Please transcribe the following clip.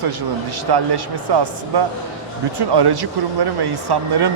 Bankacılığın dijitalleşmesi aslında bütün aracı kurumların ve insanların